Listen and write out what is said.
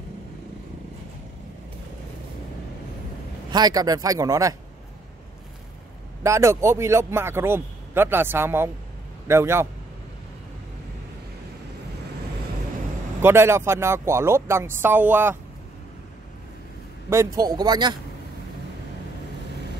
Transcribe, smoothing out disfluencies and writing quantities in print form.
Hai cặp đèn phanh của nó này đã được ốp inox mạ chrome rất là sáng bóng đều nhau. Còn đây là phần quả lốp đằng sau bên phụ các bác nhé.